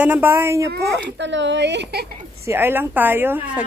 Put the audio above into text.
Yan ang bahay niyo po. Tuloy. CR lang tayo.